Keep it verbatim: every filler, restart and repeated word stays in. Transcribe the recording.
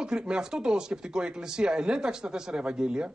Με αυτό το σκεπτικό η Εκκλησία ενέταξε τα τέσσερα Ευαγγέλια.